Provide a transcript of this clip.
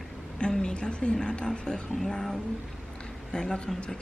อันนี้ก็คือหน้าตาเฝอของเรา และเรากำลังจะ